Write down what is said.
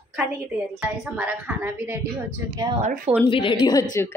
खाने की तैयारी। गाइस हमारा खाना भी रेडी हो चुका है और फ़ोन भी रेडी हो चुका है।